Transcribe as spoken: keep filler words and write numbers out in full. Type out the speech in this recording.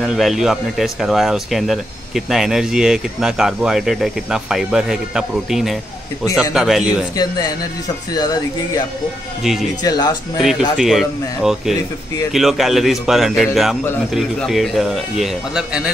Value आपने test करवाया, उसके अंदर कितना एनर्जी है, कितना कार्बोहाइड्रेट है, कितना फाइबर है, कितना प्रोटीन है, वो सब का वैल्यू है। उसके अंदर एनर्जी सबसे ज्यादा दिखेगी आपको। जी जी। नीचे लास्ट में three fifty eight, okay, kilo calories per hundred gram three fifty eight ये है। मतलब।